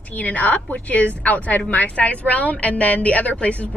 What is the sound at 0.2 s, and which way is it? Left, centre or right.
A woman's voice, left.